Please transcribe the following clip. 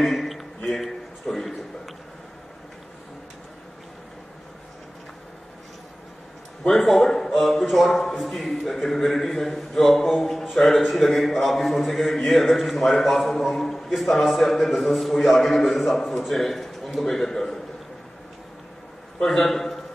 ये स्टोरी लिख सकता है। गोइंग फॉरवर्ड कुछ और इसकी कैपेबिलिटीज हैं जो आपको शायद अच्छी लगे और आप ये सोचेंगे कि ये अगर चीज़ हमारे पास हो तो हम किस तरह से अपने बिजनेस को या आगे जो बिजनेस आप सोचे हैं उनको बेहतर कर सकते हैं। For example,